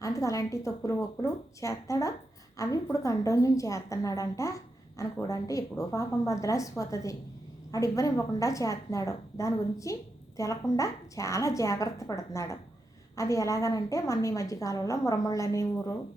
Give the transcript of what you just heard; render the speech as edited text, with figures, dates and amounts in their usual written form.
అందుకు అలాంటి తప్పులు ఒప్పులు చేస్తాడు. అవి ఇప్పుడు కంటిన్యూ చేస్తున్నాడంట అని కూడా. అంటే ఎప్పుడో పాపం బదలాసిపోతుంది. ఆడు ఇవ్వనివ్వకుండా చేస్తున్నాడు. దాని గురించి తెలకుండా చాలా జాగ్రత్త పడుతున్నాడు. అది ఎలాగనంటే మొన్న ఈ మధ్యకాలంలో మురమళ్ళ అనే ఊరు.